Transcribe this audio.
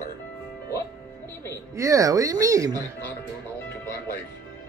What? What do you mean? Yeah, what do you mean? I gotta go home to my wife.